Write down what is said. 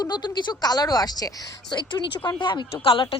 নতুন কিছু কালারও আসছে। সো একটু নিচু কান ভাই, আমি একটু কালারটা।